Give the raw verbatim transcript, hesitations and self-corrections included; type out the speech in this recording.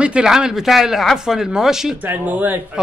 العامل بتاع عفوا المواشي. بتاع المواشي.